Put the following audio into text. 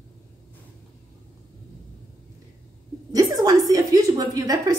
This is want to see a future with you. That person